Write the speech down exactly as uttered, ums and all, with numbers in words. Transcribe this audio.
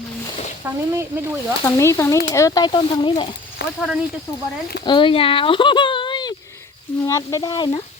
ฝั่งนี้ไม่ไม่ดูอีกเหรอ ฝั่งนี้ฝั่งนี้เออใต้ต้นทางนี้แหละ ว่าธรณีจะสูบอะไร เออยาวโอ้ยงัดไม่ได้นะ